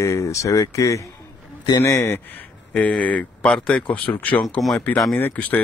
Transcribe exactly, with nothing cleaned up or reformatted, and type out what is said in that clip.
Eh, se ve que tiene eh, parte de construcción como de pirámide que ustedes